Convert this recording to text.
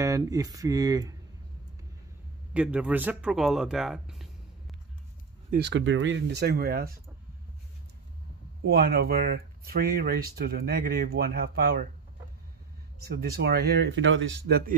And if you get the reciprocal of that, this could be written the same way as 1 over 3 raised to the negative 1/2 power. So this one right here, if you notice, that